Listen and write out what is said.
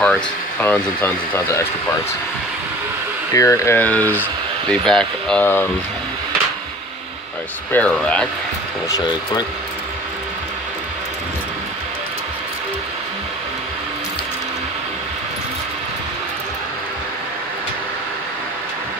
Parts, tons and tons and tons of extra parts. Here is the back of my spare rack. I'm gonna show you quick.